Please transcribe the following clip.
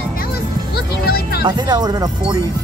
That was looking really promising. I think that would have been a 40.